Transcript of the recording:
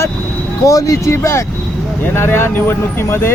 कोहलीची बॅट. येणाऱ्या निवडणुकीमध्ये.